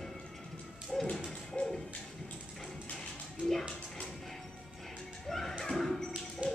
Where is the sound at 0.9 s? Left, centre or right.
Centre.